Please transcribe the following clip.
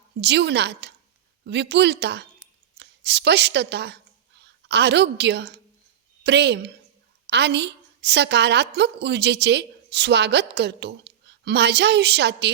जीवनात विपुलता, स्पष्टता, आरोग्य, प्रेम आणि सकारात्मक ऊर्जेचे स्वागत करतो. माझ्या आयुष्यातील.